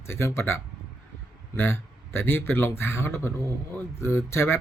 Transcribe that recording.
ใส่เครื่องประดับ นะแต่นี่เป็นรองเท้าแล้วมันโอ้ใช้แว็บ